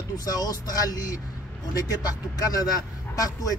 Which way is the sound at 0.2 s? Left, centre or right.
Left.